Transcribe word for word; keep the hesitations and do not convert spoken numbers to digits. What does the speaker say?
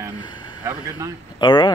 And have a good night. All right.